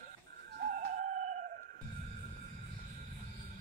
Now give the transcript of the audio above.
(no speech)